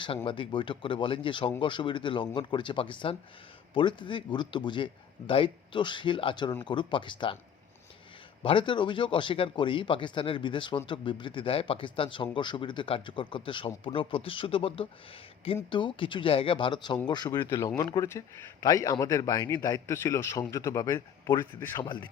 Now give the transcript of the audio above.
সাংবাদিক বৈঠক করে বলেন যে সংঘর্ষ বিরতি লঙ্ঘন করেছে পাকিস্তান, পরিস্থিতির গুরুত্ব বুঝে দায়িত্বশীল আচরণ করুক পাকিস্তান। ভারতের অভিযোগ অস্বীকার করেই পাকিস্তানের বিদেশ মন্ত্রক বিবৃতি দেয়, পাকিস্তান সংঘর্ষ বিরতি কার্যকর করতে সম্পূর্ণ প্রতিশ্রুতিবদ্ধ, কিন্তু কিছু জায়গায় ভারত সংঘর্ষ বিরতি লঙ্ঘন করেছে, তাই আমাদের বাহিনী দায়িত্বশীল ও সংযতভাবে পরিস্থিতি সামাল দিচ্ছে।